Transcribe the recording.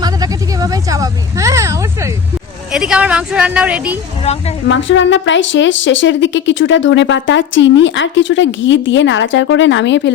মাথাটাকে ঠিক এভাবেই চাবাবি। হ্যাঁ হ্যাঁ অবশ্যই। এদিকে আমার মাংস রান্নাও রেডি। মাংস রান্না প্রায় শেষ। শেষের দিকে কিছুটা ধনেপাতা, চিনি আর কিছুটা ঘি দিয়ে নাড়াচাড়া করে নামিয়ে ফেলে।